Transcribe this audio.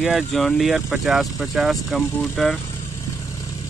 John Deere 5050 computer.